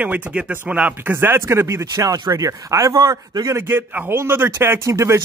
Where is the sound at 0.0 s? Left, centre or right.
Centre; by 3.0 s right.